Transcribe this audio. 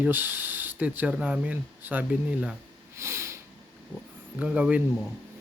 Teacher namin, sabi nila, gagawin mo.